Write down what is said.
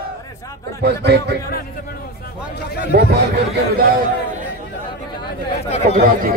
उपस्थित भोपालगढ़ के विधायक पुखराज जी।